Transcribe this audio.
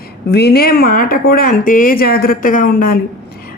వినే మాట కూడా అంతే జాగ్రత్తగా ఉండాలి.